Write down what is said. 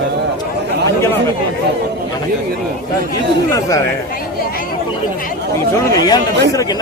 Sir, நீங்க சொல்லுங்க, ஏன் பேசுறதுக்கு என்ன?